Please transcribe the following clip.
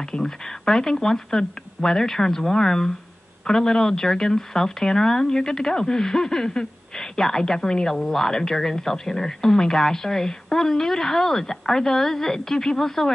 Stockings. But I think once the weather turns warm, put a little Jergens self-tanner on, you're good to go. Yeah, I definitely need a lot of Jergens self-tanner. Oh my gosh. Sorry. Well, nude hose, are those, do people still wear